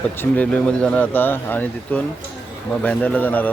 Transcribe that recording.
पश्चिम रेल्वेमध्ये जाणार आता आणि तिथून मग भाईंदरला जाणार आहोत.